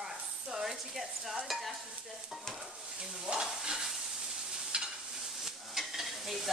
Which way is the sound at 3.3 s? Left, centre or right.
Centre.